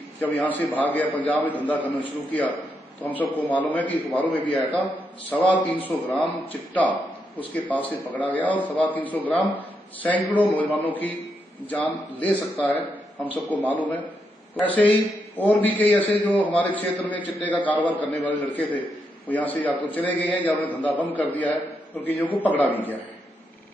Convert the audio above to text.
जब यहाँ से भाग गया, पंजाब में धंधा करना शुरू किया, तो हम सबको मालूम है कि अखबारों में भी आया था, 325 ग्राम चिट्टा उसके पास से पकड़ा गया और 325 ग्राम सैकड़ों नौजवानों की जान ले सकता है, हम सबको मालूम है। तो ऐसे ही और भी कई ऐसे जो हमारे क्षेत्र में चिट्टे का कारोबार करने वाले लड़के थे, वो यहाँ से या तो चले गए हैं या उन्होंने धंधा बंद कर दिया है और कईयों को पकड़ा भी गया है।